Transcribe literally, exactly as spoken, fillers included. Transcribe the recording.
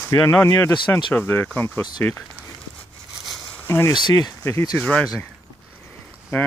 We are now near the center of the compost heap, and you see the heat is rising.